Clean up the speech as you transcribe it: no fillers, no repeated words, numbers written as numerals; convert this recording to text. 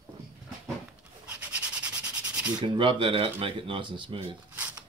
We can rub that out and make it nice and smooth.